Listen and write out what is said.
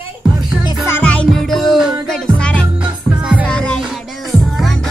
Sarainadu. Sarai. Sarainadu.